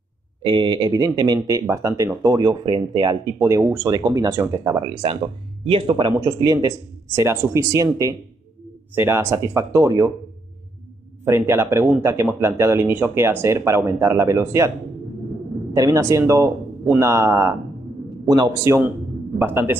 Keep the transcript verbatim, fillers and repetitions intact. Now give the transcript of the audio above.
eh, evidentemente bastante notorio frente al tipo de uso de combinación que estaba realizando. Y esto para muchos clientes será suficiente, será satisfactorio frente a la pregunta que hemos planteado al inicio, ¿qué hacer para aumentar la velocidad? Termina siendo una, una opción bastante